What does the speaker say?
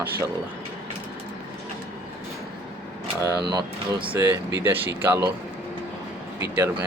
মাশাআল্লাহ। নটটা হচ্ছে বিদেশি কালো পিটার।